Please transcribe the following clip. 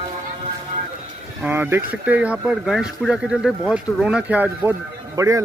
देख सकते हैं यहाँ पर गणेश पूजा के चलते बहुत रौनक है आज, बहुत बढ़िया।